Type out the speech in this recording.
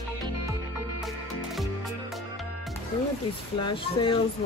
We have these flash sales.